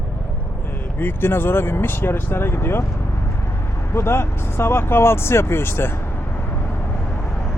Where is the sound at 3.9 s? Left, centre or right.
Left.